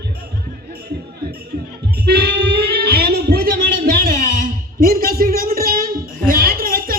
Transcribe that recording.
ಆಯಮ್ಮ ಪೂಜೆ ಮಾಡೋದ್ ಬೇಡ, ನೀನ್ ಕಸ ಹಿಡ್ಕೊಂಡ್ಬಿಟ್ರೆ ಯಾತ್ರ.